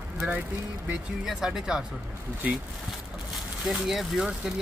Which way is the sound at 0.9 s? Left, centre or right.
Centre.